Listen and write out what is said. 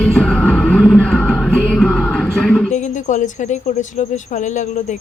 এটা কিন্তু কলেজ ঘাটেই করেছিল, বেশ ভালোই লাগলো।